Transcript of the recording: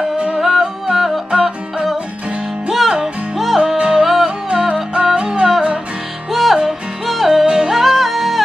Whoa, whoa, whoa, whoa, whoa, whoa.